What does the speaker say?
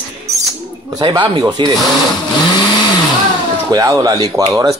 Pues ahí va, amigos, miren. Mucho cuidado, la licuadora es